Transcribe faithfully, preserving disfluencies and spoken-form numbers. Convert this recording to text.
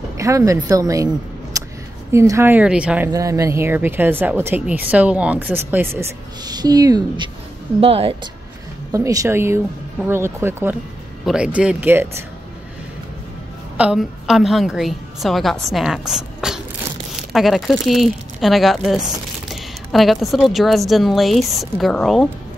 I haven't been filming the entirety time that I'm in here because that would take me so long because this place is huge. But let me show you really quick what, what I did get. Um, I'm hungry, so I got snacks. I got a cookie, and I got this, and I got this little Dresden lace girl.